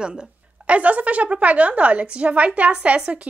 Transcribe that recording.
É só você fechar a propaganda, olha, que você já vai ter acesso aqui.